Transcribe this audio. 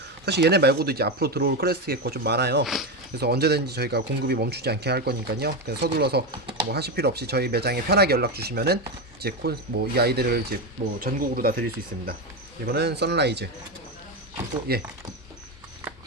사실 얘네 말고도 이제 앞으로 들어올 crested gecko 좀 많아요. 그래서 언제든지 저희가 공급이 멈추지 않게 할 거니까요. 그냥 서둘러서 뭐 하실 필요 없이 저희 매장에 편하게 연락 주시면은 이제 뭐 이 아이들을 이제 뭐 전국으로 다 드릴 수 있습니다. 이거는 Sunrise. 그리고 예.